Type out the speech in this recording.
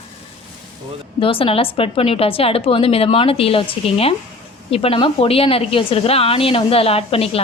தோசை நல்லா ஸ்ப்ரெட் பண்ணி விட்டாச்சு. அடுப்பு வந்து மிதமான தீயில வச்சுக்கிங்க. இப்போ நம்ம பொடியாக நறுக்கி வச்சுருக்கிற ஆனியனை வந்து அதில் ஆட் பண்ணிக்கலாம்.